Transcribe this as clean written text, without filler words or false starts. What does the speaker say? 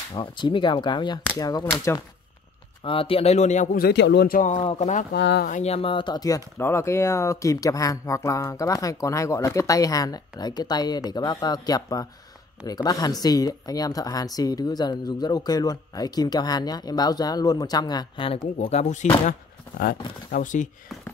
Đó, 90k một cái nhá, ke góc nam châm. Tiện đây luôn thì em cũng giới thiệu luôn cho các bác anh em thợ thuyền, đó là cái kìm kẹp hàn, hoặc là các bác hay còn hay gọi là cái tay hàn đấy. Đấy, cái tay để các bác kẹp để các bác hàn xì đấy, anh em thợ hàn xì thứ giờ dùng rất ok luôn. Đấy, kìm kẹp hàn nhá, em báo giá luôn 100 ngàn. Hàn này cũng của Kabushi nhá. Đấy, Kabushi.